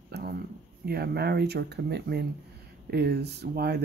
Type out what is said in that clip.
Yeah, marriage or commitment is why.